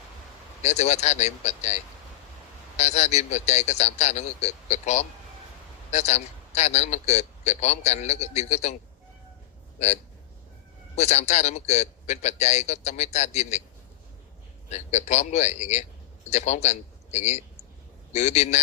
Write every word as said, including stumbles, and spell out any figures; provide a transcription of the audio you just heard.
แล้วแต่ว่าธาตุไหนเป็นปัจจัย ถ้าธาตุดินปัจจัยก็สามธาตุนั้นก็เกิดเกิดพร้อม ถ้าสามธาตุนั้นมันเกิดเกิดพร้อมกัน แล้วดินก็ต้อง เอ่อ เมื่อสามธาตุนั้นมันเกิดเป็นปัจจัยก็ทำให้ธาตุดินเนี่ย เกิดพร้อมด้วยอย่างเงี้ยมันจะพร้อมกันอย่างนี้ หรือดินน้ำ